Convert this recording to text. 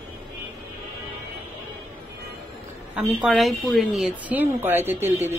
আমি কড়াই পুড়ে নিয়েছি, আমি কড়াইতে তেল দিয়ে।